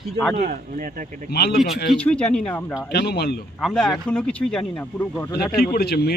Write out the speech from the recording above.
আগে মারলো? কিছুই জানি না আমরা। কেন মারলো? আমরা এখনো কিছুই জানি না পুরো ঘটনাটা। কি করেছে?